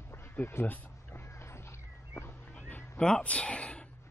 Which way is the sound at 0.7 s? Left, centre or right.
Left.